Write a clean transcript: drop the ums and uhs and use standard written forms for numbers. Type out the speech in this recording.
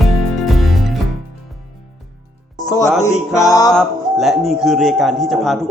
สวัสดีครับ และนี่คือรายการที่จะพาทุก